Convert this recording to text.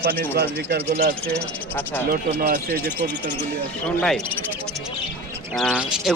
Japanese বাজরিকার গুলো আছে। আচ্ছা। লোটনও আছে, এই যে কবিতর গুলি আছে। শোন ভাই।